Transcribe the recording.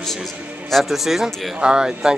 Season. After the season? Yeah. All right, thanks.